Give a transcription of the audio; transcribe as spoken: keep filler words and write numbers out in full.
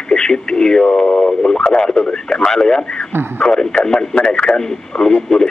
Gashid iyo luqadaha ardada isticmaalayaan kahor intaan manhajkan lagu guulay.